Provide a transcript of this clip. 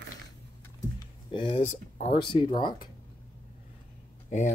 Is our seed rock. And